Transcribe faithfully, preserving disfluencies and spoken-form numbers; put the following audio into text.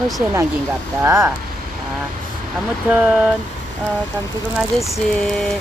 표시해놓은 긴갑다. 아, 아무튼 어, 강태공 아저씨.